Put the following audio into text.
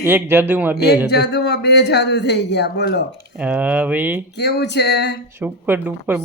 એક જાદુમાં બે એક જાદુ. જાદુમાં બે જાદુ થઈ ગયા, બોલો. હા ભાઈ. કેવું છે? Super duper.